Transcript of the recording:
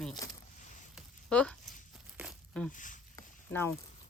นี่ เฮ้อ เน่า